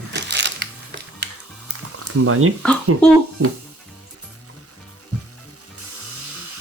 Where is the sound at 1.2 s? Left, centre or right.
Right.